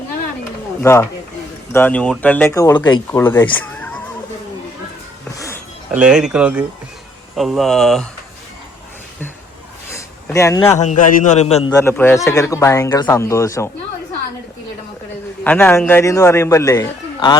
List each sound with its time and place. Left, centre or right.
0.8 s speech: centre
5.3 s a sound: centre
5.9 s speech: centre
9.9 s a sound: centre
11.1 s a man's voice: left
11.7 s speech: centre
15.4 s speech: centre